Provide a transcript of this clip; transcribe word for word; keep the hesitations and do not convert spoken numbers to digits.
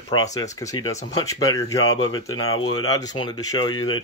Process, because he does a much better job of it than I would. I just wanted to show you that.